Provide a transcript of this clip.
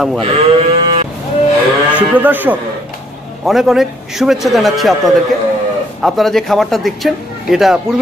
আলাইকুম। সুপ্রিয় দর্শক, অনেক অনেক শুভেচ্ছা জানাচ্ছি আপনাদেরকে। আপনারা যে খামারটা দেখছেন এটা পূর্বে।